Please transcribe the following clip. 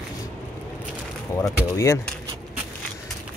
Ahora quedó bien.